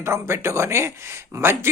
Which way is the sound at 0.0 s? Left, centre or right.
Right.